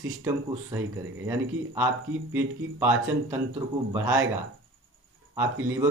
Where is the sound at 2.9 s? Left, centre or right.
Right.